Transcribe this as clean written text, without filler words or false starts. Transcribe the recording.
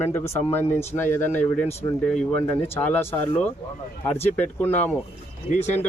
సంబంధించిన ఏదైనా ఎవిడెన్స్ ఉంటే ఇవ్వండి అని చాలాసార్లు అర్జీ పెట్టుకున్నాము. రీసెంట్.